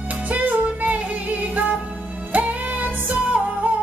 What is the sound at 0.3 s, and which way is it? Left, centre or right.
Music, right.